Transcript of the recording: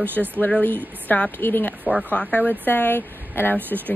Was just literally stopped eating at 4 o'clock, I would say, and I was just drinking.